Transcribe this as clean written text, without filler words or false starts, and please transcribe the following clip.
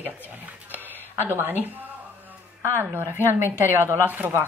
A domani. Allora, finalmente è arrivato l'altro pacco.